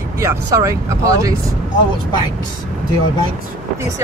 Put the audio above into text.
Yeah, sorry, apologies. I watch Banks, DI Banks. DCI.